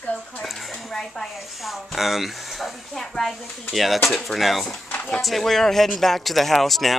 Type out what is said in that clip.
Go-karts and ride by ourselves. But we can't ride with each other. Yeah, that's it for now. Okay, we are heading back to the house now.